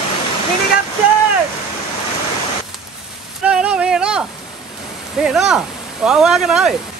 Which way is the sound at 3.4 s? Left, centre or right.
Centre.